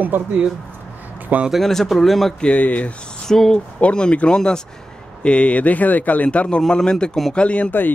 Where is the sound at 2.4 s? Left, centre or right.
Left.